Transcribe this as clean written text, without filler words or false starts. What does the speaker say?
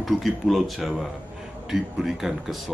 Menduduki Pulau Jawa diberikan.